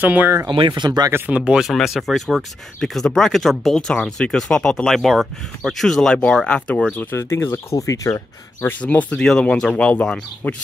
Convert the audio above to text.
Somewhere, I'm waiting for some brackets from the boys from SF Raceworks because the brackets are bolt-on, so you can swap out the light bar or choose the light bar afterwards, which I think is a cool feature versus most of the other ones are weld on, which is